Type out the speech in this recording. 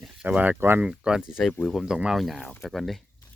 แต่ว่าก่อนสิใส่ปุ๋ยผมต้องมาเอาหญ้าออกซะก่อนเด้